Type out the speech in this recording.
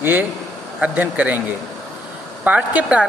ये अध्ययन करेंगे। पाठ के।